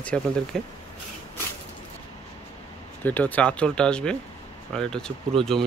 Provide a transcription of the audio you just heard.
আপনাদেরকে। তো এটা হচ্ছে আঁচলটা আসবে, আর এটা হচ্ছে পুরো জমি।